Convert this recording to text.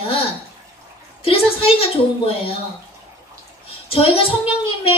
그래서 사이가 좋은 거예요. 저희가 성령님의